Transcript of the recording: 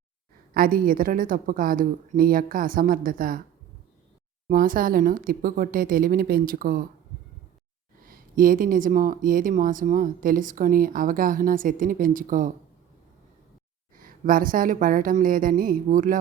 అది ఇతరుల తప్పు కాదు, నీ యొక్క అసమర్థత. మోసాలను తిప్పికొట్టే తెలివిని పెంచుకో. ఏది నిజమో ఏది మోసమో తెలుసుకొని అవగాహన శక్తిని పెంచుకో. వర్షాలు పడటం లేదని ఊర్లో.